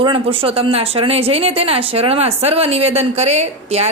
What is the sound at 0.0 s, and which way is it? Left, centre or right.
A woman's voice, right.